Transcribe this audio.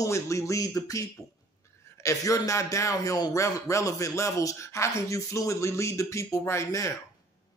Fluently lead the people? If you're not down here on relevant levels, how can you fluently lead the people right now?